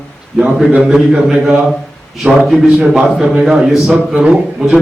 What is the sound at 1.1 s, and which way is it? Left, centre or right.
A man's voice, centre.